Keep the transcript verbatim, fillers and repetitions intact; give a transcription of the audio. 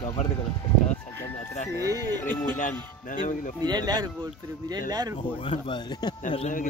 Aparte con los pescados saltando atrás, Sí. ¿no? Re Mulan. Nada más que los Mirá el árbol, pero mirá el árbol. Oh, buen padre. La verdad que